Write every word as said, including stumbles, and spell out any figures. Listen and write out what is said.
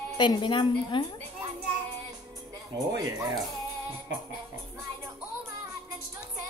เต้นไปนำอ่ะ Oh yeah. Meine Oma hat nen Stutzen.